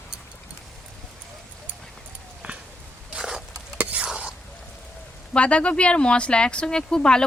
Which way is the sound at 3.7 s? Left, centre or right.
Centre.